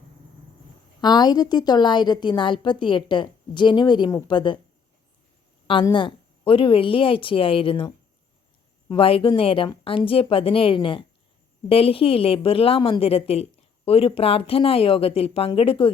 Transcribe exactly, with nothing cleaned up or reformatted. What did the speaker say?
ആയിരത്തി തൊള്ളായിരത്തി നാൽപ്പത്തിയെട്ട് ജനുവരി മുപ്പത്. അന്ന് ഒരു വെള്ളിയാഴ്ചയായിരുന്നു. വൈകുന്നേരം അഞ്ച് പതിനേഴിന് ഡൽഹിയിലെ ബിർള മന്ദിരത്തിൽ ഒരു പ്രാർത്ഥനാ യോഗത്തിൽ പങ്കെടുക്കുക.